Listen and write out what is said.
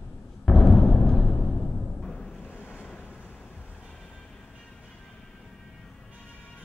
(no speech)